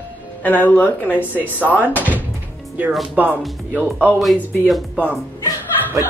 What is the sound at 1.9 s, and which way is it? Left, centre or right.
Speech, right.